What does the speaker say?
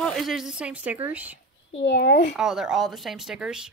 Oh, is it the same stickers? Yeah. Oh, they're all the same stickers?